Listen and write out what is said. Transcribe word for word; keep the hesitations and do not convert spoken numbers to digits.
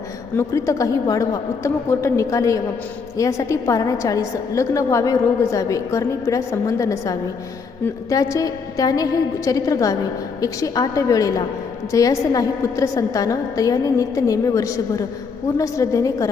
नोकरीत काही वाढ व्हा, उत्तम कोर्ट निकाल यावा यासाठी पारायण चाळीस. लग्न व्हावे, रोग जावे, कर्णीपीडा संबंध नसावे. त्याचे त्याने हे चरित्र गावे एकशे आठ वेळेला. जयास नाही पुत्र संतान तयाने नित्य नेमे वर्षभर पूर्ण श्रद्धेने करा.